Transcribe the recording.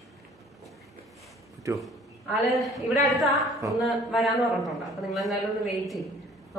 പറ്റുമോ? ആള് ഇവിടെ അടുത്താ, ഒന്ന് വരാന്ന് പറഞ്ഞിട്ടുണ്ട്. അപ്പൊ നിങ്ങൾ എന്തായാലും ഒന്ന് വെയിറ്റ് ചെയ്യും.